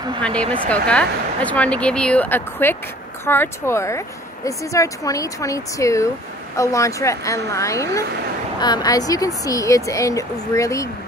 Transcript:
From Hyundai Muskoka. I just wanted to give you a quick car tour. This is our 2022 Elantra N-Line. As you can see, it's in really